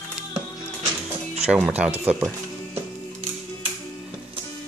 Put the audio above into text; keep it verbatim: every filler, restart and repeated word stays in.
Let's try one more time with the flipper.